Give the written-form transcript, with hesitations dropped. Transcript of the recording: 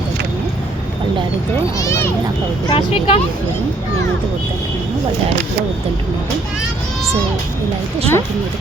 దగ్గరనే వాళ్ళ డాడీతో అడుగుతుంది, నాకు అవి నేనైతే వద్దంటున్నాను, వాళ్ళ డాడీ కూడా వద్దంటున్నాడు. సో ఇలా అయితే షాపింగ్ అయితే.